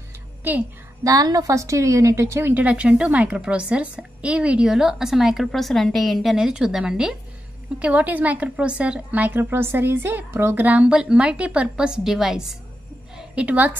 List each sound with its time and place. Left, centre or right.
0.4 s a woman's voice: right
1.0 s a woman's voice: right
2.5 s a woman's voice: centre
6.3 s a woman's voice: centre
7.8 s a woman's voice: right
10.6 s a woman's voice: right
13.3 s a woman's voice: centre